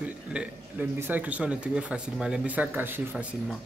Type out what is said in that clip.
Les messages qui sont à l'intérieur facilement, les messages cachés facilement.